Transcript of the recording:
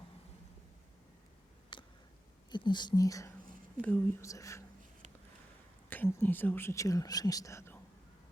Jednym z nich był Józef Chętniej, założyciel Schoenstattu.